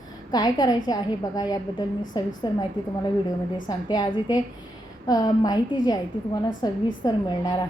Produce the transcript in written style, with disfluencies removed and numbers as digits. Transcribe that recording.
काय करायचे आहे बघा, याबद्दल मी सविस्तर माहिती तुम्हाला व्हिडिओमध्ये सांगते. आज इथे माहिती जी आहे ती तुम्हाला सविस्तर मिळणार आहे.